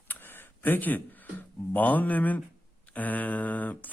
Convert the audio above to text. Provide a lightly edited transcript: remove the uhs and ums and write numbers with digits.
Peki bağ ünlemin